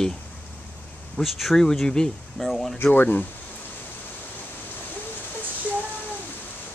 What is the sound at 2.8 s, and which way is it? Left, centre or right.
Speech, left.